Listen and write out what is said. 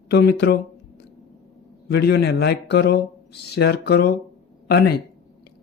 તો મિત્રો, વિડીયોને લાઈક કરો, શેર કરો અને